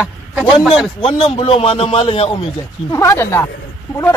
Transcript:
Ka ce Wannan bulo ma na Malam Ya'u mai jaki ne. Madalla. Bulo.